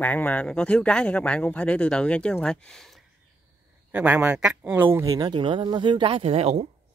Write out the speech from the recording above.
Bạn mà có thiếu trái thì các bạn cũng phải để từ từ nha, chứ không phải các bạn mà cắt luôn thì nó chừng nữa nó thiếu trái thì lại ủ.